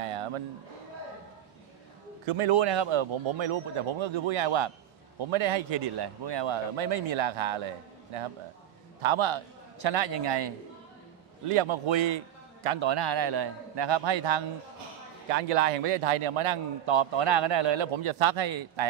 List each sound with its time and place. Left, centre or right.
2.2 s a man's voice: right
9.0 s a man's voice: right
11.4 s a man's voice: right
15.3 s a man's voice: right